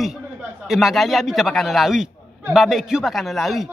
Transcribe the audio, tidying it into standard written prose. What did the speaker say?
E Magalie Habitant pa ka nan lari. Babekyou pa ka nan lari.